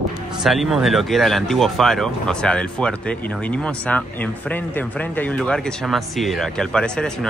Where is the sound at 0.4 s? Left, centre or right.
Centre.